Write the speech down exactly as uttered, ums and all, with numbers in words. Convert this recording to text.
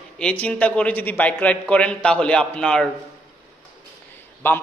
এই চিন্তা করে যদি বাইক রাইড করেন তাহলে আপনার বাম।